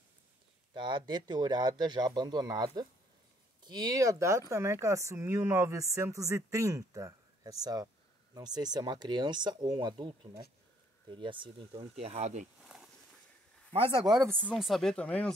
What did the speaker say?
Tá deteriorada, já abandonada. Que a data, né, Cássio, 1930. Essa, não sei se é uma criança ou um adulto, né? Teria sido então enterrado aí. Mas agora vocês vão saber também, meus